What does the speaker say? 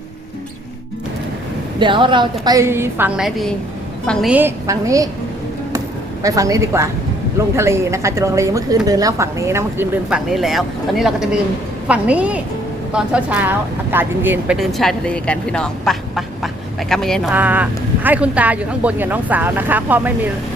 เดี๋ยวเราจะไปฝั่งไหนดี ฝั่งนี้ฝั่งนี้ ไปฝั่งนี้ดีกว่า ลงทะเลนะคะ จะลงทะเลเมื่อคืนเดินแล้วฝั่งนี้นะเมื่อคืนเดินฝั่งนี้แล้ว ตอนนี้เราก็จะเดินฝั่งนี้ ตอนเช้าๆอากาศเย็นๆไปเดินชายทะเลกันพี่น้องไปไปไปไปกันไม่ยายหน่อยให้คุณตาอยู่ข้างบนกับน้องสาวนะคะเพราะไม่มี